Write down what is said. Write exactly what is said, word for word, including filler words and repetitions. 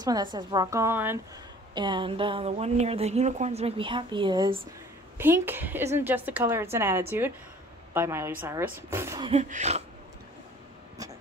This one that says rock on, and uh, the one near the unicorns make me happy is Pink Isn't Just a Color, It's an Attitude by Miley Cyrus.